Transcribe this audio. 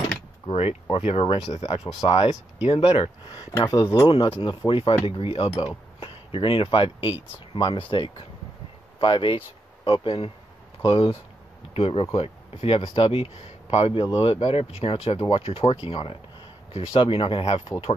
Great. Or if you have a wrench that's the actual size, even better. Now for those little nuts in the 45-degree elbow, you're going to need a 5/8. My mistake. 5/8, open, close, do it real quick. If you have a stubby, probably be a little bit better, but you're going to also have to watch your torquing on it. Because your stubby, you're not going to have full torque.